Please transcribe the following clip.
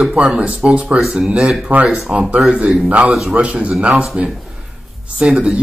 Department spokesperson Ned Price on Thursday acknowledged Russia's announcement, saying that the